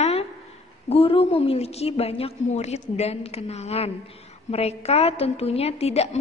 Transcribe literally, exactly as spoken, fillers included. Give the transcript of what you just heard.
Guru memiliki banyak murid dan kenalan. Mereka tentunya tidak.